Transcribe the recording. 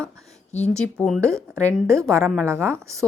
இஞ்சி பூண்டு, 2 வரமிளகா.